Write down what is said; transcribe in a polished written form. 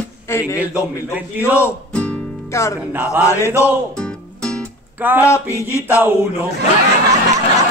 En el 2022, Carnavales 2, Capillita 1.